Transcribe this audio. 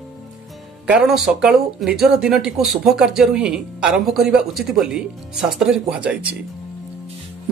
କାରଣ ସକାଳୁ ନିଜର ଦିନଟିକୁ ଶୁଭ କାର୍ଯ୍ୟରୁ ହିଁ ଆରମ୍ଭ କରିବା ଉଚିତ ବୋଲି ଶାସ୍ତ୍ରରେ କୁହାଯାଇଛି।